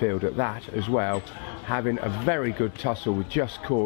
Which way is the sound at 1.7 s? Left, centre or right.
Centre.